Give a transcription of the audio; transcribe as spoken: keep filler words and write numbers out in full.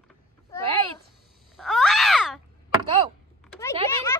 Wait. Ah! Go. Seven.